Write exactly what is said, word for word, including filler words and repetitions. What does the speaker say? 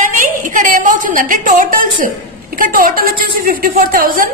కానీ ఇక్కడ ఏమవుతుందంటే టోటల్స్, ఇక్కడ టోటల్ వచ్చేసి fifty four thousand.